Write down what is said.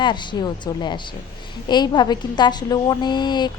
আর সেও চলে আসে। এইভাবে কিন্তু আসলে অনেক।